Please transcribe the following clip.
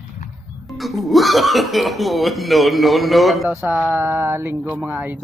No, no, no. Daw sa linggo, mga idol.